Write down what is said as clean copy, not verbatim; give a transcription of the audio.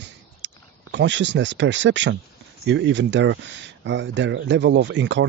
Consciousness, perception, even their level of